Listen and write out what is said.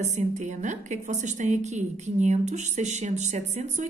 Centena, o que é que vocês têm aqui? 500, 600, 700,